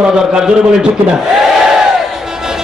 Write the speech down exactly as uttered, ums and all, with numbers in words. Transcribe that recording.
দরকার। জোরে বলেন ঠিক কিনা?